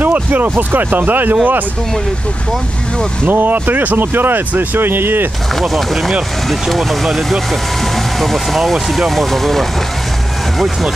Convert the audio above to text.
Лед первый пускать там, да, или у вас? Мы думали, тут тонкий лед. Ну, а ты видишь, он упирается, и все, и не едет. Вот вам пример, для чего нужна лебедка, чтобы самого себя можно было вытянуть.